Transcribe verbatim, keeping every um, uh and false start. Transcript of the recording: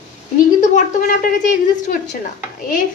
ইনি কিন্তু বর্তমানে আপনার কাছে এক্সিস্ট করছে না। এ।